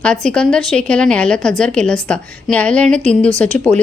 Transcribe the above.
आज सिकंदर शेख याला न्यायालयात हजर केलं असता न्यायालयाने 3 दिवसाची पोलीस.